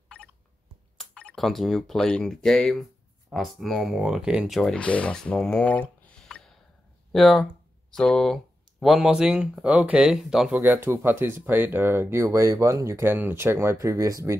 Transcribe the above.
Continue playing the game as normal. Okay, enjoy the game as normal. Yeah, so one more thing. Okay, don't forget to participate giveaway one. You can check my previous video.